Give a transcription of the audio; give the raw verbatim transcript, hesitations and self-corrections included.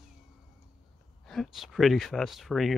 It's pretty fast for a